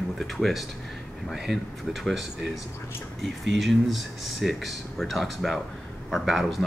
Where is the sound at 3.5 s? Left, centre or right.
Centre.